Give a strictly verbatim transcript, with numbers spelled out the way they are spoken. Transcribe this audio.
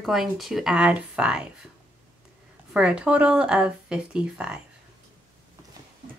We're going to add five for a total of fifty-five.